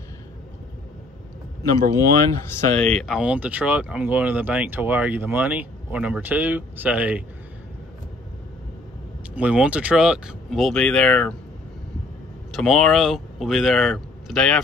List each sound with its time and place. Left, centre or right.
1.6 s speech: centre
9.3 s speech: centre
12.5 s speech: centre